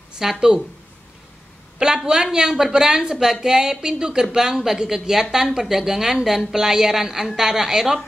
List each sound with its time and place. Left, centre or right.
0.2 s a woman's voice: centre
1.8 s a sound: centre
2.3 s a woman's voice: centre